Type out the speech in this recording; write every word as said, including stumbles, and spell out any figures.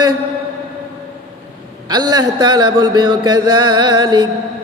আল্লাহ তাআলা বলবে, ওয়াকাযালিক।